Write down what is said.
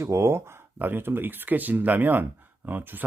나중에 좀 더 익숙해진다면 주사.